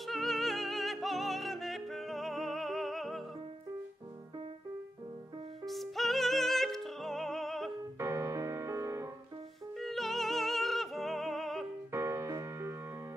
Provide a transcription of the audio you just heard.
Par mes pleurs. Spectre, larve.